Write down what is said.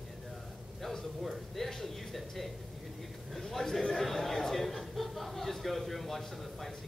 And that was the worst. They actually used that tape. If you can watch the movie on YouTube, you just go through and watch some of the fight scenes.